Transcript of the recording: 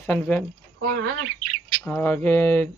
Fan. କଣ? ଆଉ ଆଗେ।